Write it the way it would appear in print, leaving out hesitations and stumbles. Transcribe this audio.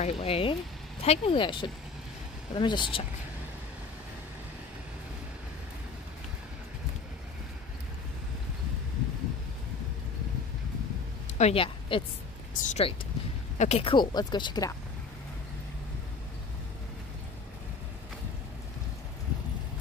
Right way. Technically I should, but let me just check. Oh yeah, it's straight. Okay, cool. Let's go check it out.